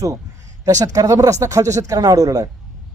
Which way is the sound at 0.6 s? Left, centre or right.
Right.